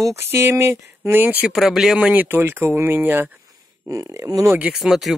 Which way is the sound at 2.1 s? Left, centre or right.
Right.